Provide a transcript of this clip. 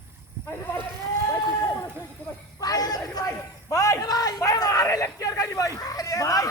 ভাই ভাই ভাই ভাই ভাই, আমার 2.5 লাখ টাকার গাড়ি ভাই ভাই।